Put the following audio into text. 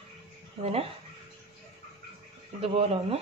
ഇതിനെ ഇതുപോലെ ഒന്ന്.